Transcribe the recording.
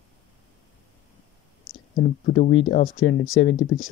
And put a width of 370 pixels.